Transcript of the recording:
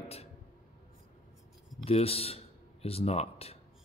This is not.